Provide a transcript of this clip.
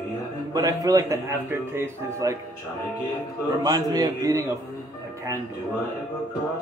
But I feel like the aftertaste is like, reminds me of eating a candle.